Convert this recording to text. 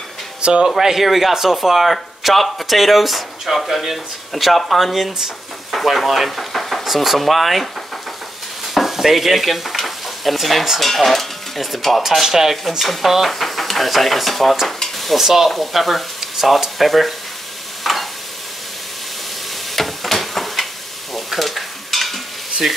So right here we got so far chopped potatoes, chopped onions, and chopped onions, white wine, some wine, bacon, and it's an Instant Pot. Instant Pot. Hashtag Instant Pot. Hashtag Instant Pot. A little salt, a little pepper. Salt, pepper. A little cook. So you